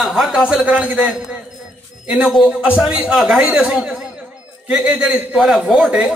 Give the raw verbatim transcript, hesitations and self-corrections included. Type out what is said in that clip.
हक हासिल करन किते इन्हें को असां भी आगाही देसूं कि ये जेड़ी तुम्हारा वोट है।